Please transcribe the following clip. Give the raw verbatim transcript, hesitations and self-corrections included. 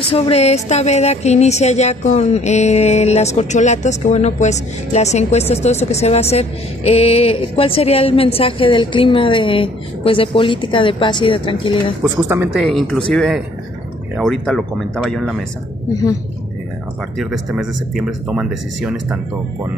Sobre esta veda que inicia ya con eh, las corcholatas, que bueno, pues las encuestas, todo esto que se va a hacer, eh, ¿cuál sería el mensaje del clima de, pues, de política, de paz y de tranquilidad? Pues justamente, inclusive, ahorita lo comentaba yo en la mesa, Uh-huh. eh, a partir de este mes de septiembre se toman decisiones tanto con